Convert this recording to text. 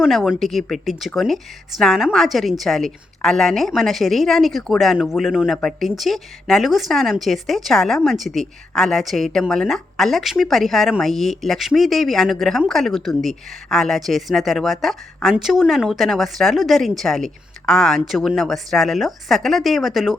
నూనె ఒంటికి పెట్టించుకొని స్నానం ఆచరించాలి. అలానే మన శరీరానికి కూడా నువ్వుల నూనె పట్టించి నలుగు స్నానం చేస్తే చాలా మంచిది. అలా చేయటం వలన అలక్ష్మి పరిహారం అయ్యి లక్ష్మీదేవి అనుగ్రహం కలుగుతుంది. అలా చేసిన తర్వాత అంచు ఉన్న నూతన వస్త్రాలు ధరించాలి. ఆ అంచు ఉన్న వస్త్రాలలో సకల దేవతలు.